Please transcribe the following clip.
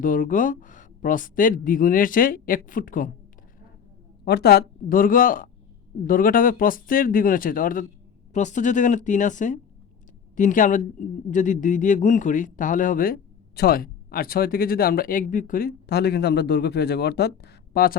দৈর্ঘ্য প্রস্থের দ্বিগুণের চেয়ে 1 ফুট কম। অর্থাৎ দৈর্ঘ্যটা হবে প্রস্থের দ্বিগুণের চেয়ে, অর্থাৎ প্রস্থ যেহেতু এখানে 3 আছে, 3কে আমরা যদি 2 দিয়ে গুণ করি তাহলে হবে 6, আর 6 থেকে যদি আমরা 1 বিয়োগ করি তাহলে কিন্তু আমরা দৈর্ঘ্য পেয়ে যাব, অর্থাৎ 5।